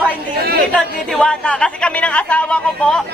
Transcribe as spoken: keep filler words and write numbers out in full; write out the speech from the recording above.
Hindi dito ni Diwata kasi kami ng asawa ko po.